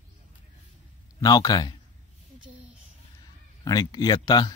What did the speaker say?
नाव काय आणि इयत्ता?